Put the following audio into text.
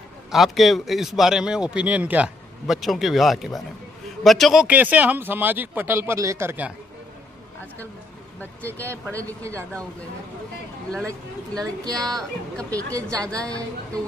आपके इस बारे में ओपिनियन क्या है बच्चों के विवाह के बारे में? बच्चों को कैसे हम सामाजिक पटल पर लेकर के आए? आजकल बच्चे क्या है, पढ़े लिखे ज़्यादा हो गए हैं, लड़कियां का पैकेज ज़्यादा है तो।